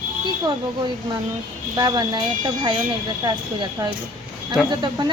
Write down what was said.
কি করবো, গরিব মানুষ, বাবা নাই, একটা ভাইও নেই যে কাজ করে খাওয়াইব। আমি যতক্ষণ।